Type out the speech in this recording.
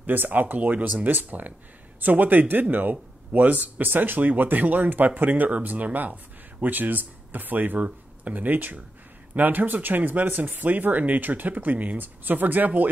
This alkaloid was in this plant. So what they did know was essentially what they learned by putting the herbs in their mouth, which is the flavor and the nature. Now, in terms of Chinese medicine, flavor and nature typically means, so for example,